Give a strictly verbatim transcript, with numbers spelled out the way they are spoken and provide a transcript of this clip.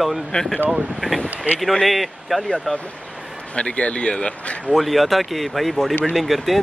Down down. एक इन्होंने क्या लिया था आपने? मैंने क्या लिया था? वो लिया था कि भाई बॉडी बिल्डिंग करते हैं।